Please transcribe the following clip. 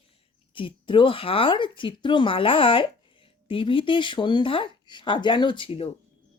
চিত্রহার চিত্রমালায় টিভিতে সন্ধ্যা সাজানো ছিল।